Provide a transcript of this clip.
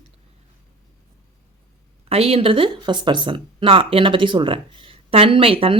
ஐன்றது first person, நான் என்னை பற்றி சொல்கிறேன். தன்மை, தன்னை.